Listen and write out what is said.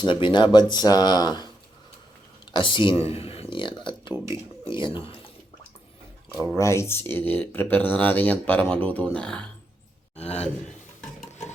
Na binabad sa asin. Yan, at tubig. Yan o. Alright, i-prepare na natin yan para maluto na. Yan.